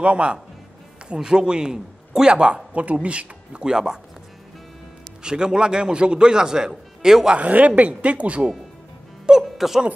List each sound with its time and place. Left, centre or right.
0.0 s speech: right
5.2 s speech: centre
7.3 s speech: right
9.4 s speech: centre